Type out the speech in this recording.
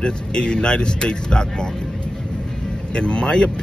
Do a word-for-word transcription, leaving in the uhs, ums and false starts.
In the United States stock market. In my opinion,